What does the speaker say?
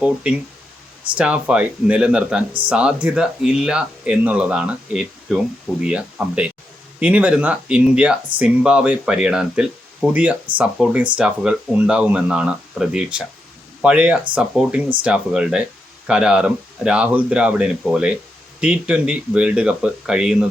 Supporting സ്റ്റാഫായി നിലനിർത്താൻ സാധ്യത ഇല്ല എന്നുള്ളതാണ് ഏറ്റവും പുതിയ അപ്ഡേറ്റ്. ഇനി വരുന്ന ഇന്ത്യ സിംബാബ്വെ പര്യടനത്തിൽ പുതിയ സപ്പോർട്ടിംഗ് സ്റ്റാഫുകൾ ഉണ്ടാവുമെന്നാണ് പ്രതീക്ഷ. പഴയ സപ്പോർട്ടിംഗ് സ്റ്റാഫുകളുടെ കരാറും രാഹുൽ ദ്രാവിഡിനെ പോലെ T20 world cup കഴിയുന്നത്.